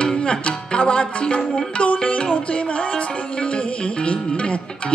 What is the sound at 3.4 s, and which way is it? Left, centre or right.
Music, left.